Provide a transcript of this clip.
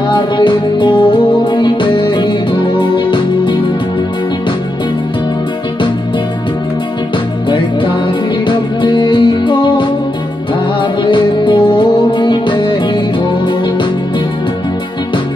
Are tori me iro. Ngai tangiram teiko, are tori me iro.